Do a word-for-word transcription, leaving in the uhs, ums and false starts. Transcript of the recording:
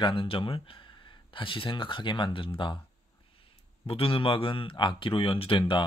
점을 다시 생각하게 만든다. 모든 음악은 악기로 연주된다.